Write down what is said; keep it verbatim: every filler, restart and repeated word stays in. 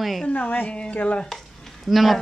É? Não é? Aquela... Não.